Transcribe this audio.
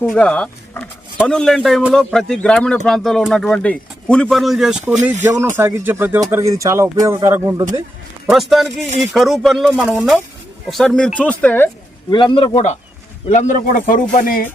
ఎక్కువగా పనులు లేని టైంలో ప్రతి గ్రామీణ ప్రాంతంలో ఉన్నటువంటి కూలి పనులు చేసుకుని జీవనం సాగించే ప్రతి ఒక్కరికి ఇది చాలా ఉపయోగకరంగా ఉంటుంది. ప్రస్తుతానికి ఈ కరువు పనిలో మనం ఉన్నాం. ఒకసారి మీరు చూస్తే వీళ్ళందరూ కూడా కరువు పని.